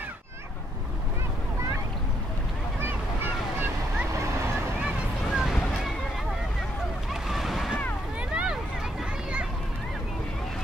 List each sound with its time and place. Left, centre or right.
4.1 s vehicle: right
5.3 s a sound: centre
7.2 s waves: centre
8.3 s vehicle: centre